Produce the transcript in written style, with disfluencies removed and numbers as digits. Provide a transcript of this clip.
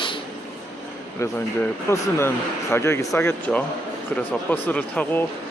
그래서 이제 버스는 가격이 싸겠죠. 그래서 버스를 타고.